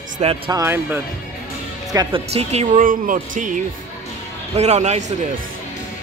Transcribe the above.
It's that time, but it's got the Tiki Room motif. Look at how nice it is.